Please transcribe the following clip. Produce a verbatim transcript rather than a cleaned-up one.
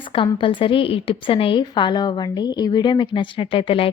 Compulsory ఈ tips అనేవి follow అవ్వండి. ఈ వీడియో మీకు నచ్చినట్లయితే లైక్.